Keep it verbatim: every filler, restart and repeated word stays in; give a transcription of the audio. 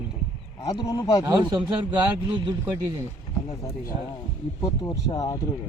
ಆದ್ರೂ ಅವ್ರ ಸಂಸಾರಕ್ಕೆ ದುಡ್ಡು ಕೊಟ್ಟಿದ್ದೀನಿ. ಅಲ್ಲ ಸರ್, ಈಗ ಇಪ್ಪತ್ತು ವರ್ಷ ಆದ್ರೂ.